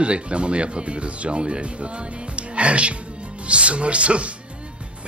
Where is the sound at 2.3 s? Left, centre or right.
Right.